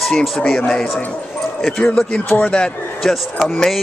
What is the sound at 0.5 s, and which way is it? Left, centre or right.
A man's voice, centre.